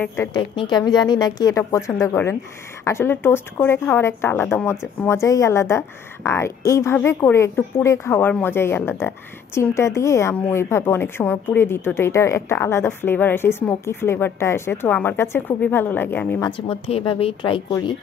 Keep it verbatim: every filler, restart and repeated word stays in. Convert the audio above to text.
একটা টেকনিক, আমি জানি না কি এটা পছন্দ করেন। আসলে টোস্ট করে খাওয়ার একটা আলাদা মজা, মজাই আলাদা, আর এইভাবে করে একটু পুড়ে খাওয়ার মজাই আলাদা। চিমটা দিয়ে আম্মু এইভাবে অনেক সময় পুড়ে দিত, তো এটার একটা আলাদা ফ্লেভার আসে, স্মোকি ফ্লেভারটা আসে, তো আমার কাছে খুবই ভালো লাগে। আমি মাঝে মধ্যে এভাবেই ট্রাই করি।